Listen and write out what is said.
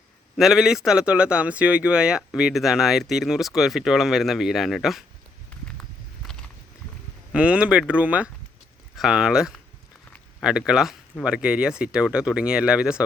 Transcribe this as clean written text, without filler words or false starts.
നിലവിൽ ഈ സ്ഥലത്തുള്ള താമസയോഗ്യമായ വീട് ഇതാണ്. 1200 സ്ക്വയർ ഫീറ്റോളം വരുന്ന വീടാണ് കേട്ടോ. 3 ബെഡ്റൂം, ഹാള്, അടുക്കള, work area, sit out തുടങ്ങിയ എല്ലാവിധ.